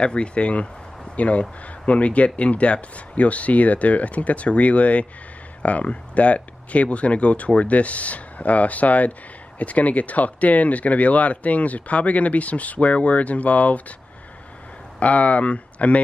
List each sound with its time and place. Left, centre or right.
0.0 s speech: left
15.0 s speech: left